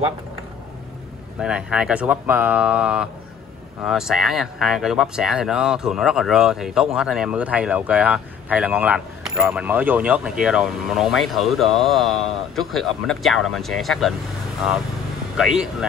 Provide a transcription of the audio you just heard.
Bắp đây này, hai cây số bắp xẻ nha, hai cây số bắp xẻ thì nó thường nó rất là rơ, thì tốt hơn hết anh em mới thay là ok ha, thay là ngon lành. Rồi mình mới vô nhớt này kia rồi mình nổ máy thử để trước khi ập mình nắp chao là mình sẽ xác định kỹ là.